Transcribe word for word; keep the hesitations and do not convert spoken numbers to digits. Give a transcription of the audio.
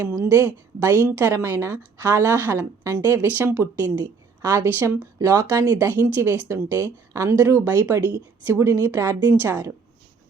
ముందే భయంకరమైన హాలాహలం అంటే విషం పుట్టింది. ఆ విషం లోకాన్ని దహించి వేస్తుంటే అందరూ భయపడి శివుడిని ప్రార్థించారు.